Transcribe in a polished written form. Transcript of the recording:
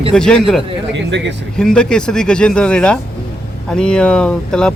गजेंद्र, हिंद केसरी गजेंद्र रेडा आणि त्याला.